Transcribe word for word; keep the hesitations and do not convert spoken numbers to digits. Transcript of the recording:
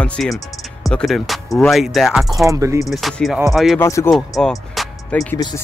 See him. Look at him right there. I can't believe Mister Cena. Oh, are you about to go? Oh, thank you, Mister